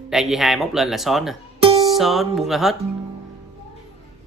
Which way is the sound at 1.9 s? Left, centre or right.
Centre.